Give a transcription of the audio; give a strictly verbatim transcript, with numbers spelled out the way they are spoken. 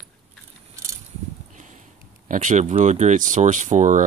Actually, a really great source for